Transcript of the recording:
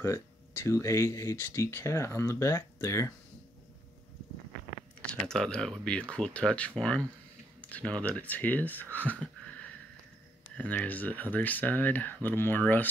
Put 2A HD Cat on the back there. So I thought that would be a cool touch for him to know that it's his. And there's the other side, a little more rust.